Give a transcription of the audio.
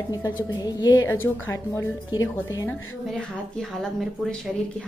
निकल चुके हैं। ये जो खाटमोल कीड़े होते हैं ना, मेरे हाथ की हालत, मेरे पूरे शरीर की।